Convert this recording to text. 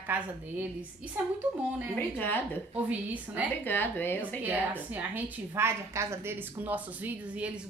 Casa deles. Isso é muito bom, né? Obrigado. Ouvir isso, né? Obrigado, é, obrigado. Assim, a gente invade a casa deles com nossos vídeos e eles